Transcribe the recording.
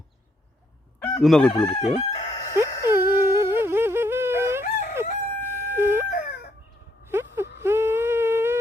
음악을 불러볼게요.